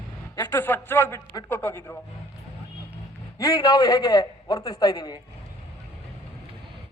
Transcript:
ಎಷ್ಟು ಸ್ವಚ್ಛವಾಗಿ ಬಿಟ್ಕೊಟ್ಟೋಗಿದ್ರು. ಈಗ ನಾವು ಹೇಗೆ ವರ್ತಿಸ್ತಾ ಇದ್ದೀವಿ?